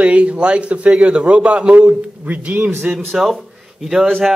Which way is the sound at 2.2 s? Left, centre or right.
Right.